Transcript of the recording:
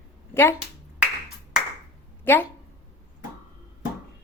Gel. Gel.